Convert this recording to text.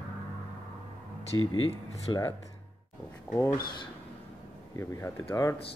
TV flat, of course. Here we have the darts.